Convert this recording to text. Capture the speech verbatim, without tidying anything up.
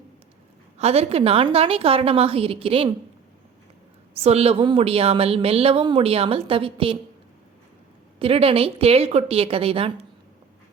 அதற்கு நான் தானே காரணமாக இருக்கிறேன். சொல்லவும் முடியாமல் மெல்லவும் முடியாமல் தவித்தேன். திருடனை தேள் கொட்டிய கதைதான்.